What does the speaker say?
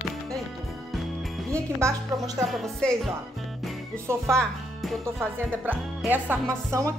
Bem, turma, vim aqui embaixo pra mostrar pra vocês, ó. O sofá que eu tô fazendo é pra essa armação aqui.